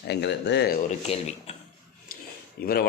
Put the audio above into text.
ஒரு கேள்வி. இவரை.